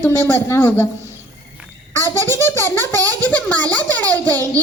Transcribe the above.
तुम्हें मरना होगा। आजादी के चरणों पे जिसे माला चढ़ाई जाएंगी।